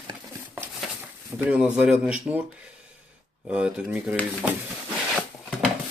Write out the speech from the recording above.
Внутри у нас зарядный шнур, это micro USB.